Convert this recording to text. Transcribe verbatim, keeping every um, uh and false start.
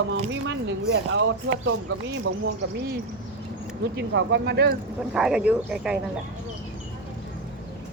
เมามีมันหนึ่งเลือกเอาทั่วต้มก็มีบะม่วงก็มี หนูกินข้าวก่อนมาเด้อ คนขายก็อยู่ใกล้ๆนั่นแหละ